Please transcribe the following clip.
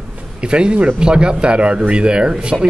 If anything were to plug up that artery there, if something